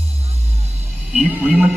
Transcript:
ഈ കുഴിമതി.